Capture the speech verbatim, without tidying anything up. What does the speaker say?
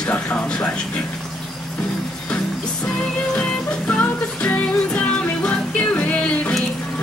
Dot com slash inc. You sing it with a broken string, tell me what you really mean.